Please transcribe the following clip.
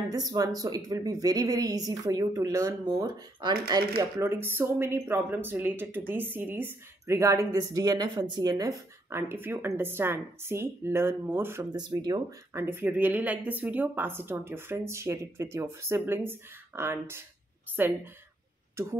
This one, so it will be very, very easy for you to learn more, and I'll be uploading so many problems related to these series regarding this DNF and CNF. And if you understand, see, learn more from this video. And if you really like this video, pass it on to your friends, share it with your siblings, and send to